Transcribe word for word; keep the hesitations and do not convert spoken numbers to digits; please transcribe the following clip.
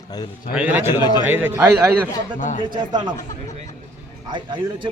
ఐదు లక్షలు. ఐదు ఐదు లక్షలు. సభ్యత్వం చేసి చేస్తాం. ఐదు లక్షలు.